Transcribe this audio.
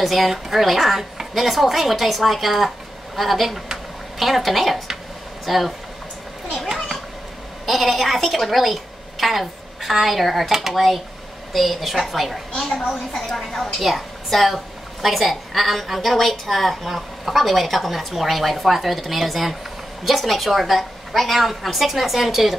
In early on, then this whole thing would taste like a big pan of tomatoes. So, Would it ruin it? And I think it would really kind of hide or take away the shrimp flavor. And the boldness of the gorgonzola. Yeah. So, like I said, I'm going to wait, well, I'll probably wait a couple minutes more anyway before I throw the tomatoes in, just to make sure. But right now, I'm 6 minutes into the